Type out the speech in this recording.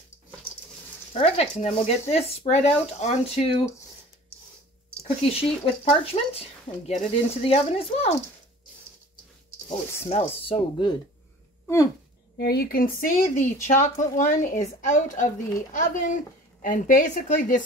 Perfect. And then we'll get this spread out onto cookie sheet with parchment and get it into the oven as well. Oh, it smells so good. Here you can see the chocolate one is out of the oven, and basically this